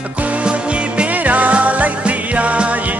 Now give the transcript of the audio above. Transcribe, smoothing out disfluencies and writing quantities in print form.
အကူအညီပေးတာလိုက်သိရရင်။